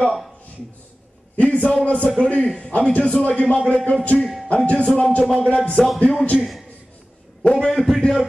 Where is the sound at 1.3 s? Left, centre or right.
Left.